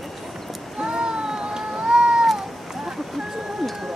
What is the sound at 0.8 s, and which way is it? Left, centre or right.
Cat, right.